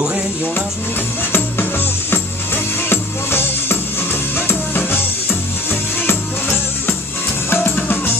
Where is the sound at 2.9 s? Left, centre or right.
Left.